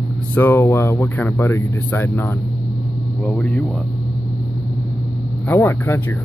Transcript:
So, what kind of butter are you deciding on? Well, what do you want? I want country.